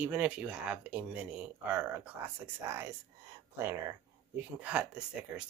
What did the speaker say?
Even if you have a mini or a classic size planner, you can cut the stickers.